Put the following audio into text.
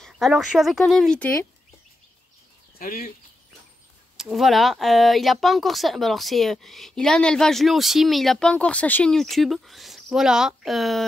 Alors je suis avec un invité. Salut. Voilà, il a pas encore sa... Alors il a un élevage lui aussi, mais il a pas encore sa chaîne YouTube. Voilà.